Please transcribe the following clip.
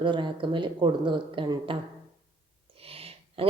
റാക്കുമ്മൽ കൊടുന്ന് വെക്കണം കേട്ടോ.